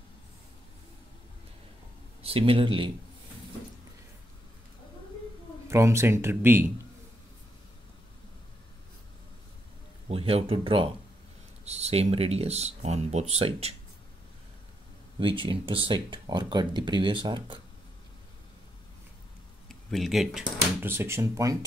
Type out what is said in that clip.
Similarly, from center B, we have to draw same radius on both sides, which intersect or cut the previous arc. We'll get intersection point.